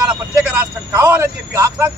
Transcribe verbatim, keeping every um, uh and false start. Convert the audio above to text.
ప్రత్యేక రాష్ట్రం కావాలని చెప్పి ఆకాంక్ష.